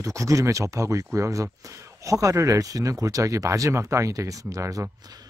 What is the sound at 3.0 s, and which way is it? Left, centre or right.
Speech, right.